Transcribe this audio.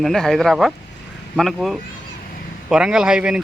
అండి హైదరాబాద్. మనకు వరంగల్ హైవే నుంచి.